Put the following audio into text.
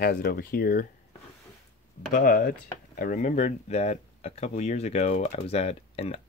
Has it over here, but I remembered that a couple years ago I was at an